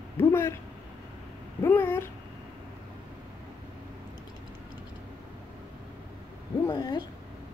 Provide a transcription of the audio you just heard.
Boomer. Boomer. Boomer.